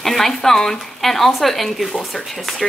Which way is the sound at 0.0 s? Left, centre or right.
Centre.